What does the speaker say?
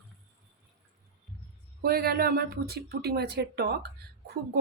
হয়ে গেল আমার পুঁটি মাছের টক। খুব।